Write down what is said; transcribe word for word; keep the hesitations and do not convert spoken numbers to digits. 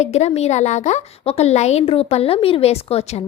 దగ్గర మీరు అలాగా ఒక లైన్ రూపంలో మీరు వేసుకోవచ్చు.